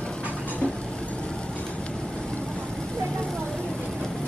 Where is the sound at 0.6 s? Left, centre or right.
Left.